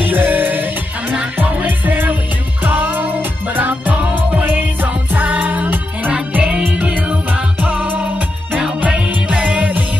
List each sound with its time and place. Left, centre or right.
0.0 s music: right
4.1 s music: right
8.9 s music: right